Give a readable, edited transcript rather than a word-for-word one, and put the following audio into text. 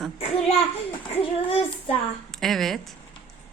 Kırılırsa. Evet.